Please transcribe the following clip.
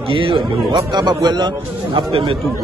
Gen, w ap kapab wè l, n ap pèmèt ou.